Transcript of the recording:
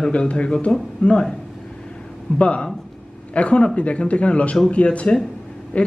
গেলে থাকে কত? 9। বা এখন আপনি দেখেন তো এখানে লসাগু কি আছে?